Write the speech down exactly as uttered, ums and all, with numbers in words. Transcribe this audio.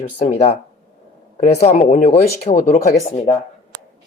좋습니다. 그래서 한번 온욕을 시켜보도록 하겠습니다.